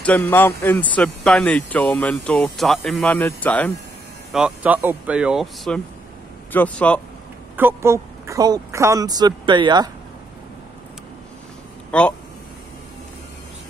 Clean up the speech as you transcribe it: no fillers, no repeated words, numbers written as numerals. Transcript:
The mountains of Benidorm and all that in one of them. That'll be awesome. Just a couple cold cans of beer.